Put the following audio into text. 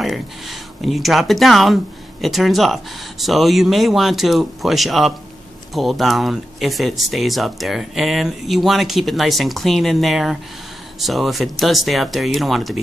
When you drop it down, it turns off. So you may want to push up, pull down if it stays up there. And you want to keep it nice and clean in there. So if it does stay up there, you don't want it to be